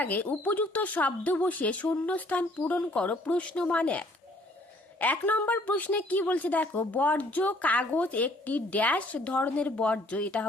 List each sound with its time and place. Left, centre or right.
0.0 s a woman's voice: left